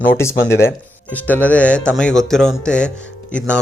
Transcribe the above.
Notice ಬಂದಿದೆ. ಇಷ್ಟಲ್ಲದೆ ತಮಗೆ ಗೊತ್ತಿರುವಂತೆ ಇದು ನಾವು.